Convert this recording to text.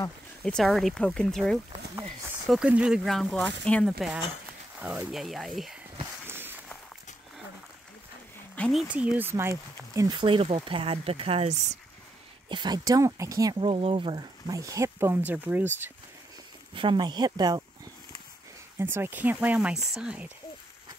It's already poking through. Yes. Poking through the ground cloth and the pad. Oh, yeah, yeah. I need to use my inflatable pad because if I don't, I can't roll over. My hip bones are bruised from my hip belt, and so I can't lay on my side.